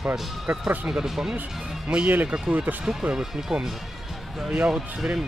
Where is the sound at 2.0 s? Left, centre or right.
Right.